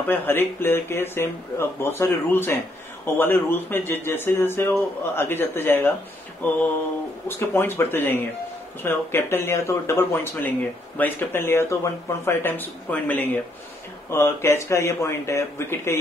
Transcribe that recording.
पे हर एक प्लेयर के सेम बहुत सारे रूल्स हैं और वाले रूल्स में जैसे जैसे वो आगे जाते जाएगा उसके पॉइंट्स बढ़ते जाएंगे। उसमें कैप्टन लिया तो डबल पॉइंट्स मिलेंगे, वाइस कैप्टन लिया तो 1.5 टाइम्स पॉइंट मिलेंगे, और कैच का ये पॉइंट है, विकेट का।